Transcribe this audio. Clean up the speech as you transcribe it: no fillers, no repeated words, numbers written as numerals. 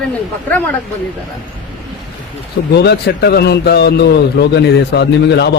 ಬಕ್ರ ಮಾಡಕ್ ಬಂದಿದ್ದಾರ? So go back Shettar ಅನ್ನುವಂಥ ಒಂದು ಸ್ಲೋಗನ್ ಇದೆ. ಸೊ ಅದು ನಿಮಗೆ ಲಾಭ.